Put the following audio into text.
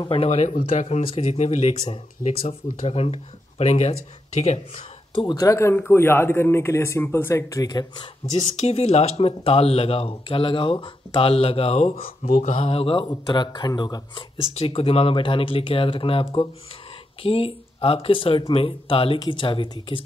पढ़ने वाले उत्तराखंड के जितने भी लेक्स हैं, लेक्स ऑफ उत्तराखंड पढ़ेंगे आज, ठीक है। तो उत्तराखंड को याद करने के लिए सिंपल सा एक ट्रिक है, जिसकी भी लास्ट में ताल लगा हो, क्या लगा हो, ताल लगा हो, वो कहाँ होगा, उत्तराखंड होगा। इस ट्रिक को दिमाग में बैठाने के लिए क्या याद रखना है आपको कि आपके शर्ट में ताले की चाबी थी, किस।